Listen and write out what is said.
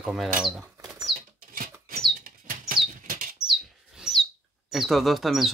Comer ahora. Estos dos también.